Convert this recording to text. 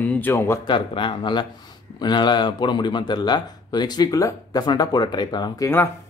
கொஞ்சம் ஒர்க்காக இருக்கிறேன், அதனால் என்னால் போட முடியுமான்னு தெரில. ஸோ நெக்ஸ்ட் வீக்குள்ளே டெஃபினட்டாக போட ட்ரை பண்ணலாம், ஓகேங்களா?